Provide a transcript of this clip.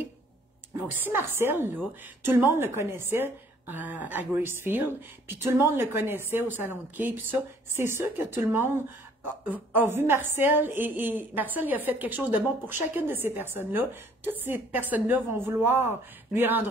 Donc, si Marcel, là, tout le monde le connaissait à Gracefield, puis tout le monde le connaissait au Salon de quai, puis ça, c'est sûr que tout le monde a vu Marcel et Marcel il a fait quelque chose de bon pour chacune de ces personnes-là. Toutes ces personnes-là vont vouloir lui rendre